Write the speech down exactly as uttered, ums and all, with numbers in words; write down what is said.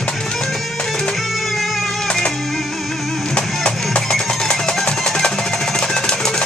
(no speech)